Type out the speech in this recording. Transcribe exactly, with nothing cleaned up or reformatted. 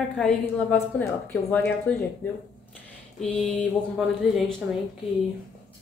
Pra cá e lavar as panelas, porque eu vou arear todo dia, entendeu? E vou comprar um detergente também, que...